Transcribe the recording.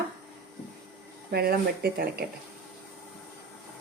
വെള്ളം വെട്ടി തിളയ്ക്കട്ടെ.